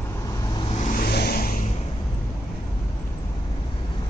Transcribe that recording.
(no speech)